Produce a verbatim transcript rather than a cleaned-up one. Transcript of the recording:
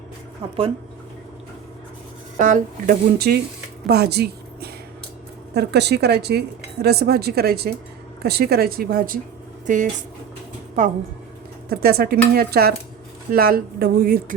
आपण लाल ढबूंची भाजी तर कशी करायची, रसभाजी करायची, कशी करायची भाजी ते पाहू. तर त्यासाठी मी ह्या चार लाल ढबू घेतले.